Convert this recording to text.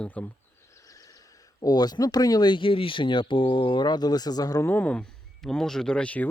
Ось, ну, прийняли яке рішення, порадилися з агрономом. А може, до речі, і ви.